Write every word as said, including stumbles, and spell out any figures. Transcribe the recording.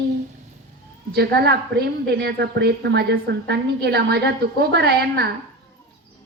जगाला प्रेम देण्याचा प्रयत्न माझ्या संतांनी केला, माझ्या तुकोबारायांना.